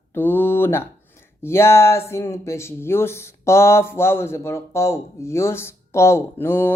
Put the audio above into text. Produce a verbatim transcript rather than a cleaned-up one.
তুনা। ইয়াসিন পেশ ইউস, কফ ওয়াও জবর কৌ, ইউস কৌ, নুন।